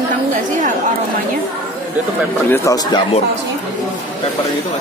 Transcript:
Tahu nggak sih aromanya? Dia tuh pepper. Ini saus jamur. Sausnya. Pepper gitu nggak?